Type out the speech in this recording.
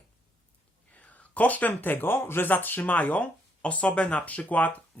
Kosztem tego, że zatrzymają osobę na przykład.